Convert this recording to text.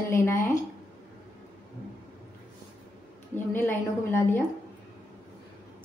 लेना है। ये हमने लाइनों को मिला लिया।